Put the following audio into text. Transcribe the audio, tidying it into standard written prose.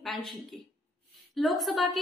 Pension की। लोकसभा के।